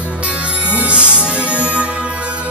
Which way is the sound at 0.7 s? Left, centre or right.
Right.